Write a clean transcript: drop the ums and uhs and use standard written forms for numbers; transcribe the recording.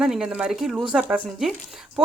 நீங்கள் இந்த மாதிரிக்கு லூஸாக பிசைஞ்சு.